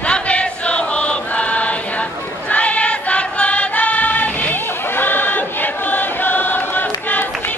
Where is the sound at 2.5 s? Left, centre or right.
Centre.